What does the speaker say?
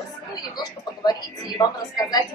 Ну и немножко поговорить и вам рассказать.